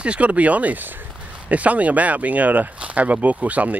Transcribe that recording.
Just got to be honest. There's something about being able to have a book or something.